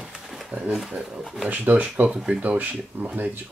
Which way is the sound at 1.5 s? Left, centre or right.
Right.